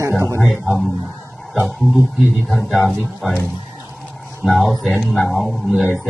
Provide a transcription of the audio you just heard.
จะให้ทำกับทุกๆที่ที่ท่านจาริกไป หนาวแสนหนาวเหนื่อยแส